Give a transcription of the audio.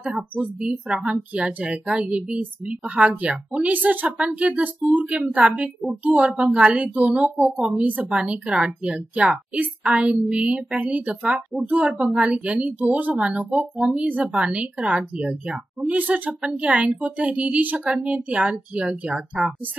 तहफ़्फ़ुज़ भी फराहम किया जाएगा, ये भी इसमें कहा गया। 1956 के दस्तूर के मुताबिक उर्दू और बंगाली दोनों को कौमी ज़बानें करार दिया गया। इस आइन में पहली दफा उर्दू और बंगाली यानी दो ज़बानों को कौमी ज़बानें करार दिया गया। 1956 के आइन को तहरीरी शक्ल में तैयार किया गया था।